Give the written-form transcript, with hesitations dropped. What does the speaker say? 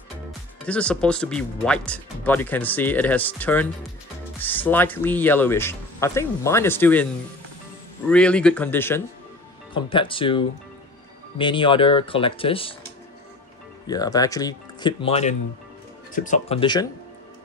This is supposed to be white, but you can see it has turned slightly yellowish. I think mine is still in really good condition compared to many other collectors. Yeah, I've actually kept mine in tip-top condition.